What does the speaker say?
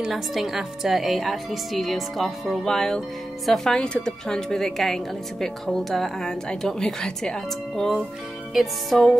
Lasting after a Acne Studio scarf for a while, so I finally took the plunge with it getting a little bit colder, and I don't regret it at all. It's so